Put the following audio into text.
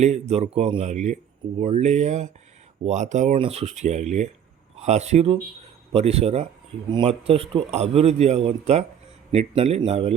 ದೊರಕುವಂಗಾಗಲಿ, ಒಳ್ಳೆಯ ವಾತಾವರಣ ಸೃಷ್ಟಿಯಾಗಲಿ, ಹಸಿರು ಪರಿಸರ ಮತ್ತಷ್ಟು ಅಭಿವೃದ್ಧಿಯಾಗುವಂಥ ನಿಟ್ಟಿನಲ್ಲಿ ನಾವೆಲ್ಲ.